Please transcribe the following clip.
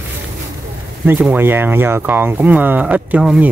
Nói chung là vàng giờ còn cũng ít chứ không nhiều.